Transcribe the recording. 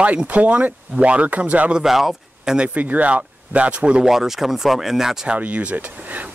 Right and pull on it, water comes out of the valve, and they figure out that's where the water's coming from and that's how to use it.